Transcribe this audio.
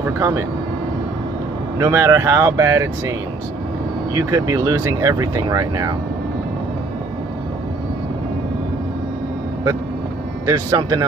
Overcome it. No matter how bad it seems, you could be losing everything right now. But there's something